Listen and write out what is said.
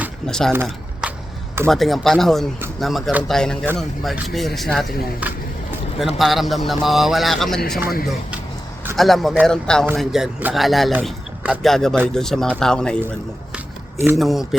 Na sana dumating ang panahon na magkaroon tayo ng ganun, ma-experience natin yung ganun pakiramdam na mawawala ka man sa mundo, alam mo meron tao nandyan, nakaalalay at gagabay doon sa mga taong naiwan mo. Iyon ang.